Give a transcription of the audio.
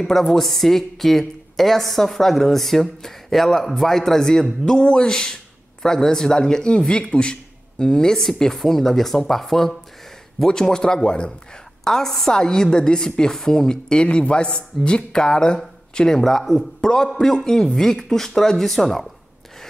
Para você que essa fragrância, ela vai trazer duas fragrâncias da linha Invictus nesse perfume, na versão parfum. Vou te mostrar agora. A saída desse perfume, ele vai de cara te lembrar o próprio Invictus tradicional.